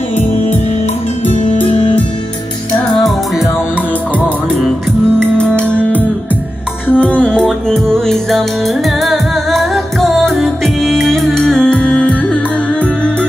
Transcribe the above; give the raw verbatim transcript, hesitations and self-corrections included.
Sao lòng còn thương, thương một người dầm nát con tim.